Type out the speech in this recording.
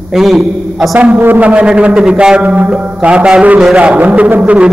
ఈ అసంపూర్ణమైనటువంటి రికార్డు ఖాతాలు లేదా ఒంటి పద్దు.